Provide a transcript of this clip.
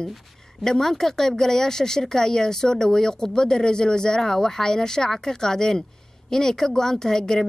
Dhammaan ka qaybgalayaasha shirka ayaa soo dhoweeyey khudbadda ra-iisul wasaaraha, waxa ayna shaaca ka qaadeen inay ka go-an tahay garab.